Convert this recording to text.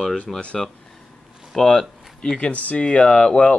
myself. But you can see, well,